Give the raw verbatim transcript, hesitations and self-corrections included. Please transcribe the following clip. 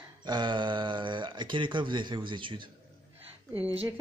Euh, à quelle école vous avez fait vos études? Et j'ai fait